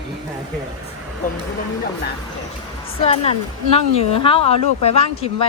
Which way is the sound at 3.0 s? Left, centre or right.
Centre.